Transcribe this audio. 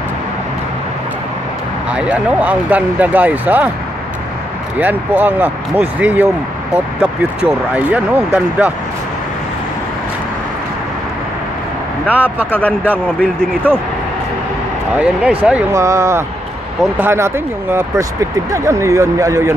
Ayan oh, ang ganda guys ha. Yan po ang Museum of the Future. Ayan oh, ang ganda. Napakagandang building ito. Ayan guys ha, yung puntahan natin yung perspective niya. Yan.